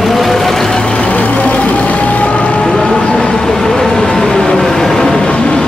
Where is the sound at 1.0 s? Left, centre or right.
Left.